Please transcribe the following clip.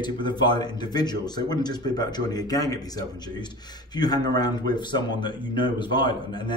With a violent individual. So it wouldn't just be about joining a gang, it'd be self-induced. If you hang around with someone that you know was violent and then